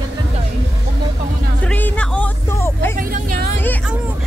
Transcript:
Huwag mo pangunahan. 3 na auto. Okay lang yan. Eh, ang